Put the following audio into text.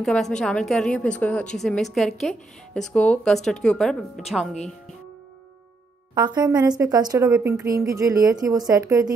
का मैं इसमें शामिल कर रही हूँ। फिर इसको अच्छे से मिक्स करके इसको कस्टर्ड के ऊपर बिछाऊंगी। आखिर में मैंने इसमें कस्टर्ड और व्हिपिंग क्रीम की जो लेयर थी वो सेट कर दी।